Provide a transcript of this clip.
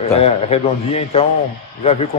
Redondinha, então já viu como.